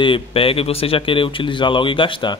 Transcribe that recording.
Pega e você já querer utilizar logo e gastar.